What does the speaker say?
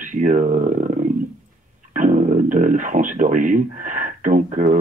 Aussi de français d'origine. Donc.